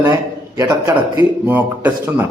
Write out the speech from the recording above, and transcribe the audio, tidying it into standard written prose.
തന്നെ ഇടക്കിടക്ക് mock test നടത്തുക.